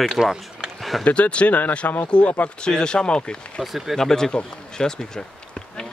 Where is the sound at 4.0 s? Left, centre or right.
Centre.